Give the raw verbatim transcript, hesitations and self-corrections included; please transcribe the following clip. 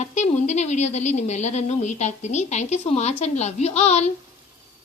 ಮತ್ತೆ ಮುಂದಿನ ವಿಡಿಯೋದಲ್ಲಿ ನಿಮ್ಮೆಲ್ಲರನ್ನೂ ಮೀಟ್ ಆಗ್ತೀನಿ. Thank you so much and love you all.